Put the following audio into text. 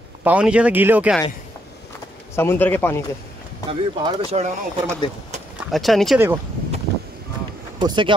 पाँव नीचे से गीले होके आए समुद्र के पानी से। कभी भी पहाड़ पे चढ़ रहे हो ना, ऊपर मत देखो। अच्छा नीचे देखो, उससे क्या।